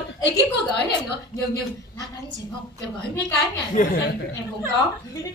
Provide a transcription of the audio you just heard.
Ekip có gửi em nữa, nhưng lát đánh xì không cho gửi mấy cái nha, em cũng có.